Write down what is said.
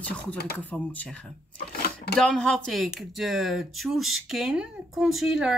Zo goed wat ik ervan moet zeggen. Dan had ik de True Skin Concealer.